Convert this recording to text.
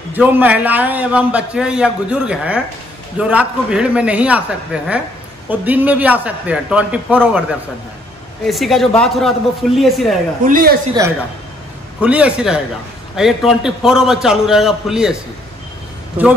जो महिलाएं एवं बच्चे या बुजुर्ग हैं जो रात को भीड़ में नहीं आ सकते हैं, वो दिन में भी आ सकते हैं। 24 ओवर दर्शन है। एसी का जो बात हो रहा था वो फुल्ली एसी रहेगा? फुली एसी रहेगा, फुली एसी रहेगा। ये 24 ओवर चालू रहेगा, फुली एसी। जो।